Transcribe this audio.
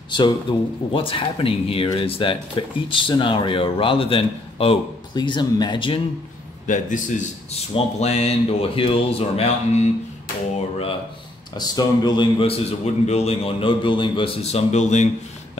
So what's happening here is that for each scenario, rather than, oh, please imagine that this is swampland or hills or a mountain or a stone building versus a wooden building or no building versus some building.